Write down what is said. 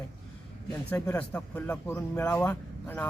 त्यांचा बी रस्ता खुल्ला करून मिळावा आणि.